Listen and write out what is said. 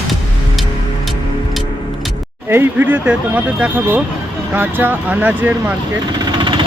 এই ভিডিওতে তোমাদের দেখাবো কাঁচা আনাজের মার্কেট।